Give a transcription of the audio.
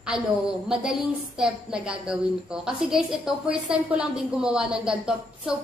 Madaling step na gagawin ko. Kasi guys, ito, first time ko lang din gumawa ng ganito. So,